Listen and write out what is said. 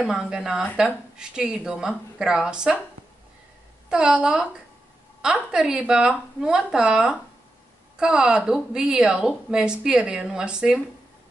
Permanganāta šķīduma krāsa. Tālāk, atkarībā no tā, kādu vielu mēs pievienosim.